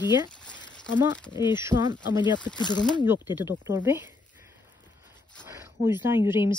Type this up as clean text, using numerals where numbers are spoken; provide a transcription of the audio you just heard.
Diye. Ama şu an ameliyatlık bir durumun yok dedi doktor bey. O yüzden yüreğimiz